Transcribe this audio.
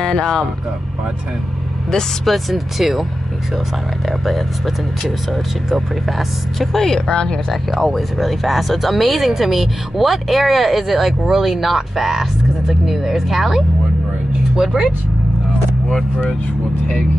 And By 10. This splits into two. You see the sign right there, but it splits into two, so it should go pretty fast. Chick-fil-A around here is actually always really fast, so it's amazing to me. What area is it like really not fast? Because it's like new there. Is Cali? Woodbridge. Woodbridge? No, Woodbridge will take